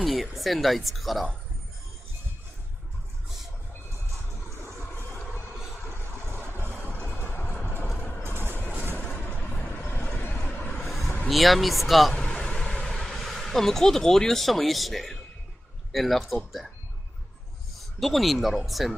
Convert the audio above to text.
に仙台着くから。ニアミスか。まあ、向こうと合流してもいいしね。連絡取って。どこにいんだろう、仙